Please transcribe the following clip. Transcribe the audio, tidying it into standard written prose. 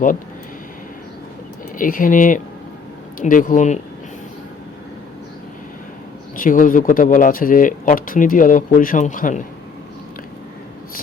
পদ। এখানে দেখুন, শিক্ষাগত যোগ্যতা বলা আছে যে অর্থনীতি অথবা পরিসংখ্যান।